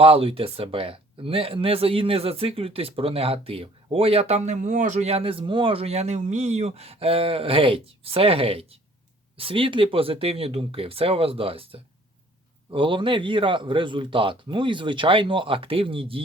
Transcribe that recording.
Балуйте себе. І не зациклюйтесь про негатив. О, я там не можу, я не зможу, я не вмію. Геть, все геть. Світлі позитивні думки, все у вас вдасться. Головне — віра в результат. Ну і, звичайно, активні дії.